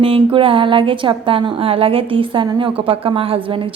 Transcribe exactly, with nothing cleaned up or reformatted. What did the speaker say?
నేను కూడా అలాగే చెప్తాను, అలాగే తీస్తానని ఒక పక్క మా హస్బెండ్కి.